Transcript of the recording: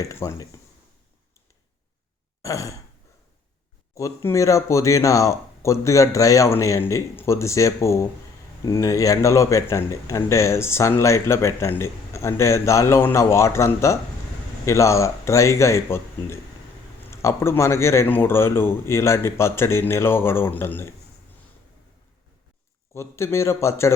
పెట్టుకోండి. కొత్తిమీర పుదీనా కొద్దిగా డ్రై అవనియండి. కొద్దిసేపు ఎండలో పెట్టండి, అంటే సన్లైట్లో పెట్టండి. అంటే దానిలో ఉన్న వాటర్ అంతా ఇలా డ్రైగా అయిపోతుంది. అప్పుడు మనకి 2-3 రోజులు ఇలాంటి పచ్చడి నిల్వ కూడా ఉంటుంది. కొత్తిమీర పచ్చడి.